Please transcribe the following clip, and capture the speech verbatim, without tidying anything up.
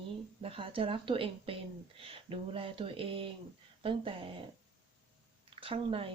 นะคะ จะรักตัวเองเป็น ดูแลตัวเองตั้งแต่ ข้างใน